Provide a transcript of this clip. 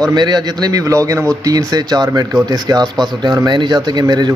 और मेरे यार जितने भी व्लॉग हैं ना वो 3 से 4 मिनट के होते हैं, इसके आसपास होते हैं। और मैं नहीं चाहता कि मेरे जो